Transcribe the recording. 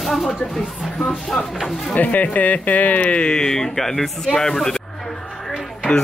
Hey, got a new subscriber today. There's